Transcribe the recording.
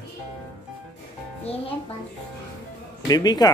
ये है बस। बेबी का।